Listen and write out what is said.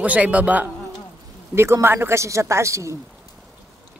Ko sa ibaba. Hindi ko maano kasi sa taas eh.